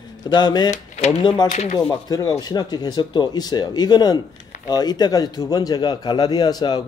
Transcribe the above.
그 다음에 없는 말씀도 막 들어가고 신학적 해석도 있어요. 이거는 이때까지 두 번 제가 갈라디아서하고.